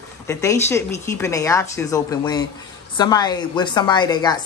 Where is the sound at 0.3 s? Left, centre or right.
Centre.